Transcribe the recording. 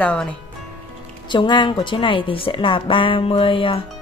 Này. Chiều ngang của trên này thì sẽ là 30.